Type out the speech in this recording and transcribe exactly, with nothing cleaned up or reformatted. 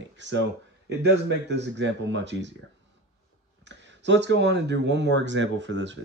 So it does make this example much easier. So let's go on and do one more example for this video.